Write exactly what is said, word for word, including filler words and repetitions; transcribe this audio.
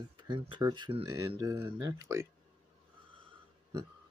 Pincurchin, and uh, Nacli. Huh.